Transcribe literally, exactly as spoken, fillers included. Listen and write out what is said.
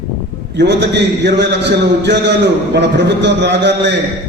యువతకి ఇరవై లక్షల ఉద్యోగాలు మన ప్రభుత్వం రాగానే.